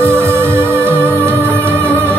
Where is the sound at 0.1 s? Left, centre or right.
Right.